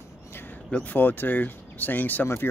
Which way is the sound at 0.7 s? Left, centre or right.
Left.